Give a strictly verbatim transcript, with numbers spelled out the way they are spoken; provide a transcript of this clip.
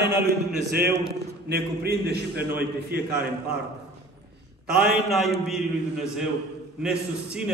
Taina lui Dumnezeu ne cuprinde și pe noi, pe fiecare în parte. Taina iubirii lui Dumnezeu ne susține.